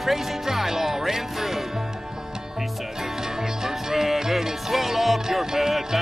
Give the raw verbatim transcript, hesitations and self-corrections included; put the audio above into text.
Crazy dry law ran through. He said, if your liquor's red, it'll swell up your head.